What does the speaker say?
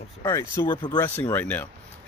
All right, so we're progressing right now.